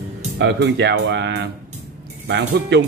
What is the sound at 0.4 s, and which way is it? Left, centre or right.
Speech, right.